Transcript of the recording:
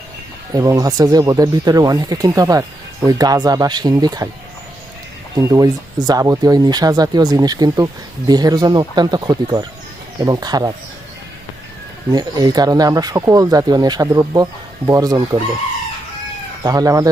এবং হচ্ছে যে ওদের ভিতরে অনেকে কিন্তু আবার ওই গাঁজা বা সিন্দি খায়, কিন্তু ওই যাবতীয় ওই নেশা জাতীয় জিনিস কিন্তু দেহের জন্য অত্যন্ত ক্ষতিকর এবং খারাপ। এই কারণে আমরা সকল জাতীয় নেশাদ্রব্য বর্জন করব, তাহলে আমাদের।